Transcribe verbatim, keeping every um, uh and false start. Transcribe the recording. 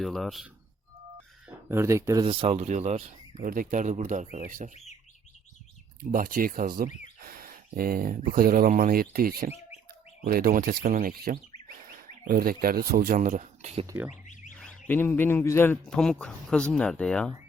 Saldırıyorlar. Ördeklere de saldırıyorlar. Ördekler de burada arkadaşlar. Bahçeyi kazdım. Ee, bu kadar alan bana yettiği için buraya domates falan ekeceğim. Ördekler de solucanları tüketiyor. Benim benim güzel pamuk kazım nerede ya?